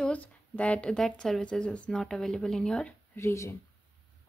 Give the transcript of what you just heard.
Shows that that services is not available in your region.